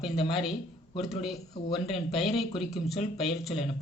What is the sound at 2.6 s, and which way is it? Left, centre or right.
Speech, centre.